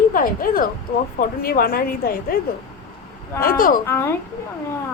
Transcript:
তাই, তাই তো? তোমার ফটো নিয়ে বানায়নি তাই, তাই তো, তাই তো? আমি।